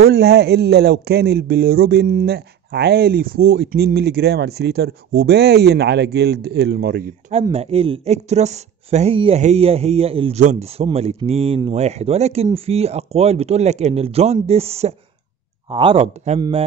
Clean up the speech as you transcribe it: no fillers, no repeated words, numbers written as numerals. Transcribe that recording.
قولها الا لو كان البيليروبين عالي فوق 2 مللي جرام على ديسيليتر وباين على جلد المريض. اما ال icterus فهي هي هي ال jaundice، هما الاتنين واحد، ولكن في أقوال بتقول لك ان ال jaundice عرض، اما.